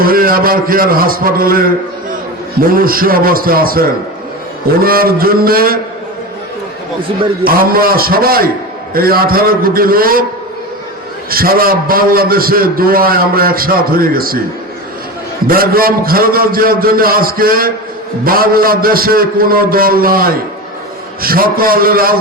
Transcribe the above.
হয়ে এভারকেয়ার হাসপাতালে মনুষ্য অবস্থায় আছেন। ওনার জন্যে আমরা সবাই এই 18 কোটি লোক সারা বাংলাদেশে দোয়ায় আমরা একসাথ হয়ে গেছি। বেগম খালেদা জিয়ার জন্য আজকে বাংলাদেশে কোনো দল নাই, সকল।